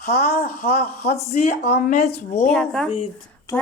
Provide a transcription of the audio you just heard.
Hazi Ahmet Bir dakika. Wolf.